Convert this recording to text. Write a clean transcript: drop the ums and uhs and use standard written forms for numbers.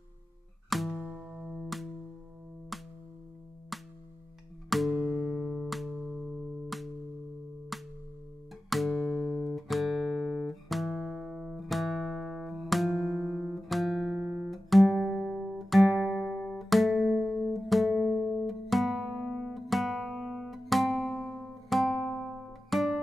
(no speech)